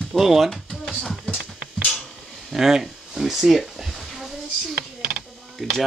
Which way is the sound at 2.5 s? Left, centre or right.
Centre.